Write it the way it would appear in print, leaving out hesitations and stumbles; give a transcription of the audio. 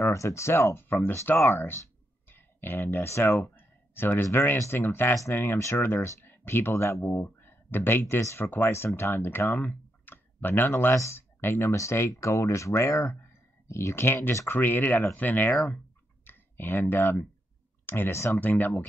Earth itself, from the stars. And so it is very interesting and fascinating. I'm sure there's people that will debate this for quite some time to come. But nonetheless, make no mistake, gold is rare. You can't just create it out of thin air. And it is something that will